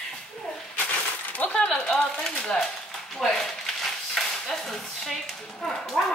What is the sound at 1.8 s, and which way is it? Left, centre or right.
Speech, centre.